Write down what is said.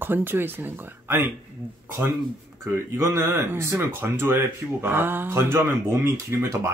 건조해지는 거야. 아니, 이거는 쓰면 건조해, 피부가. 아. 건조하면 몸이 기름을 더 많이.